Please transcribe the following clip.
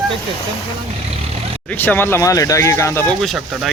रिक्षामधला माल आहे डागी कांदा, बघू शकता. डागी.